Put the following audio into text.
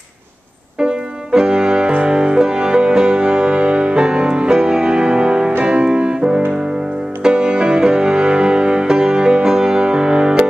(no speech)